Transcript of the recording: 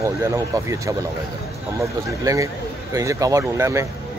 माहौल जो है ना वो काफ़ी अच्छा बना हुआ है इधर। हम अब बस निकलेंगे, कहीं से कहवा ढूंढना है हमें।